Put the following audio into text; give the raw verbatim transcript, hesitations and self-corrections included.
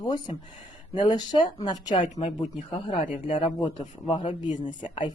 вісім не лише навчають майбутніх аграріїв для роботи в агробізнесі, а й